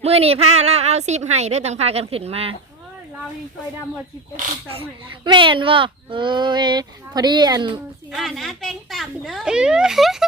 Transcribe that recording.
มื้อนี้พาเราเอาซิบให้ด้วยต้องพากันขึ้นมา เรายังเคยดำหมด10 12ให้แล้ว แม่นบ่เอ้ยพอดีอัน อ่านอาเต็งต่ำเด้อ